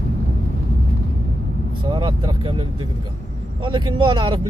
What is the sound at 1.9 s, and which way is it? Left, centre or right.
Vehicle, centre.